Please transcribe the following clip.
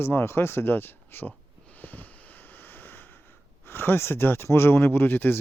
Знаю, хай сидять, що. Хай сидять, може, вони будуть йти.